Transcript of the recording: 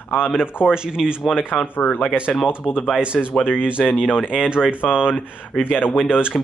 And of course, you can use one account for, like I said, multiple devices, whether you're using, you know, an Android phone or you've got a Windows